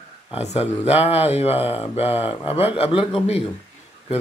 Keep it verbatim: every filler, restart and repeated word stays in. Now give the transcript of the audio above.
a saludar, iba a, a, a hablar, a hablar conmigo. Pero